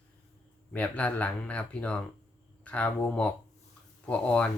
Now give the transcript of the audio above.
แบบลาดหลังนะครับพี่น้อง คาโวหมอก พัวออน